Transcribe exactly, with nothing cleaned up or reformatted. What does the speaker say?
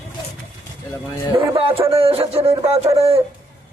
নির্বাচনে এসেছে, নির্বাচনে।